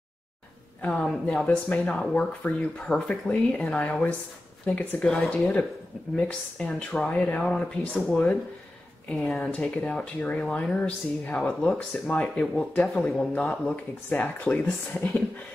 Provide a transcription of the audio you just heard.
Now this may not work for you perfectly, and I always think it's a good idea to mix and try it out on a piece of wood and take it out to your Aliner, see how it looks. It will definitely will not look exactly the same.